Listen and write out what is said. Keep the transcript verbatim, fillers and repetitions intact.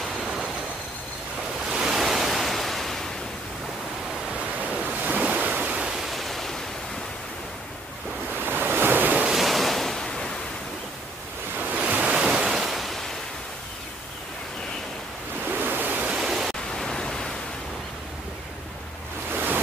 (no speech)